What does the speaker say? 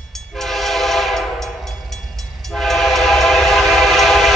(no speech)